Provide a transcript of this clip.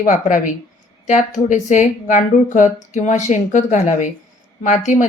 वापरावी. त्यात थोडेसे गांडूळ खत किंवा शेणखत घालावे. मातीमध्ये.